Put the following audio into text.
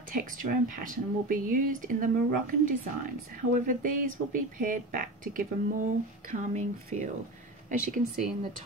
Texture and pattern will be used in the Moroccan designs. However, these will be pared back to give a more calming feel, as you can see in the